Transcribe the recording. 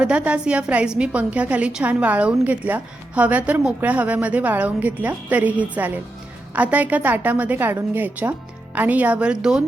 अर्धा तास या फ्राईज मी पंख्याखाली छान वाळवून घेतल्या. हव्या तर मोकळ्या हव्यामध्ये वाळवून घेतल्या तरीही चालेल. आता एका ताटामध्ये काढून घ्यायच्या आणि यावर 2